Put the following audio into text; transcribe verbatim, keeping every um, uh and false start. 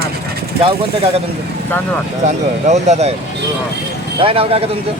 गाव कोणतं काका तुमचं? चांदवड. चांदवड. राहुल दादा आहे. काय नाव काका तुमचं?